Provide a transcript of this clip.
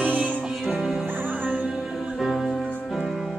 You.